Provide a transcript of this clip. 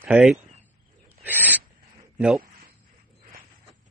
Hey. Nope.